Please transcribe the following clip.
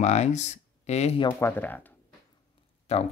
Mais r ao quadrado. Tá.